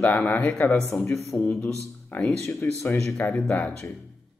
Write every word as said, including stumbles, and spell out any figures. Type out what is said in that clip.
Na arrecadação de fundos a instituições de caridade.